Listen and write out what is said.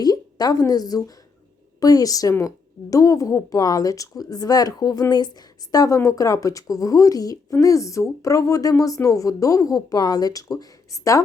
Та внизу. Пишемо довгу паличку зверху вниз, ставимо крапочку вгорі, внизу, проводимо знову довгу паличку, ставимо.